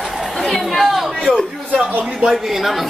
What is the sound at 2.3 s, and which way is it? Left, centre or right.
Speech, centre.